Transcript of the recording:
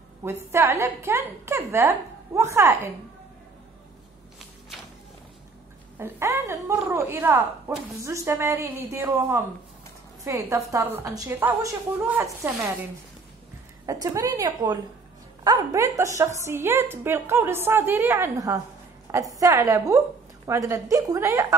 والثعلب كان كذاب وخائن. الآن نمر إلى واحد زوج تمارين يديروهم في دفتر الأنشطة. واش يقولوا هاد التمارين؟ التمرين يقول: أربط الشخصيات بالقول الصادر عنها. الثعلب وعندنا الديك وهنايا.